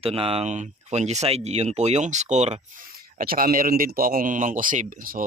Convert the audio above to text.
Ng fungicide, yun po yung Score. At saka meron din po akong mancozeb. So